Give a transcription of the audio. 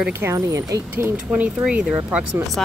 County in 1823. Their approximate size.